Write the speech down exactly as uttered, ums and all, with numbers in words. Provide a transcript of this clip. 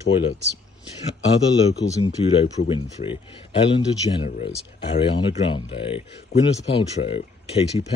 Toilets. Other locals include Oprah Winfrey, Ellen DeGeneres, Ariana Grande, Gwyneth Paltrow, Katy Perry.